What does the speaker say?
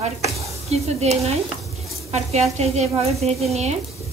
আর কিছু দেই নাই। আর পেঁয়াজটা যে এভাবে ভেজে নিয়ে।